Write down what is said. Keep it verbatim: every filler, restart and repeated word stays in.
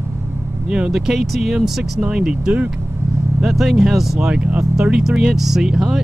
You know, the K T M six ninety Duke, that thing has like a thirty-three inch seat height.